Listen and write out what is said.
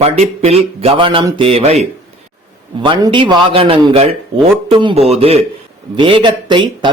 படிப்பில் கவனம் தேவை. வண்டி வாகனங்கள் ஓட்டும் போது வேகத்தை